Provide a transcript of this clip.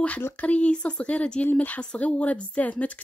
واحد القريصه صغيرة ديال الملحة صغيرة بزاف، ما.